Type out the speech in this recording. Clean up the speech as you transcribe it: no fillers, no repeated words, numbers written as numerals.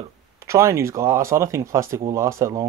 Try and use glass. I don't think plastic will last that long.